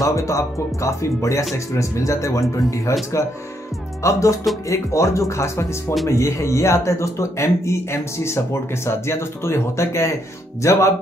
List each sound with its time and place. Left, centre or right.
0.0 s a man's voice: left
4.0 s a man's voice: left